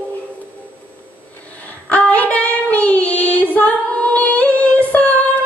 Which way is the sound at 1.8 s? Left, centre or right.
Left.